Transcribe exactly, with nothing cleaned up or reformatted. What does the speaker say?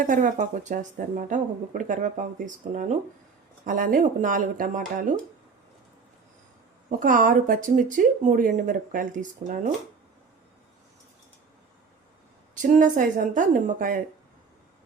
కరివేపాకు వచ్చేస్తుంది అనమాట. ఒక గుప్పుడు కరివేపాకు తీసుకున్నాను. అలానే ఒక నాలుగు టమాటాలు, ఒక ఆరు పచ్చిమిర్చి, మూడు ఎండుమిరపకాయలు తీసుకున్నాను. చిన్న సైజ్ అంతా నిమ్మకాయ.